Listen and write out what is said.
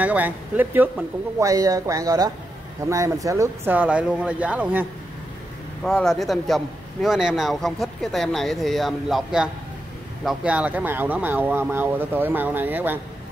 Các bạn, clip trước mình cũng có quay các bạn rồi đó. Hôm nay mình sẽ lướt sơ lại luôn là giá luôn ha. Có là cái tem chùm. Nếu anh em nào không thích cái tem này thì mình lột ra. Lột ra là cái màu nó màu từ từ màu này nha các bạn.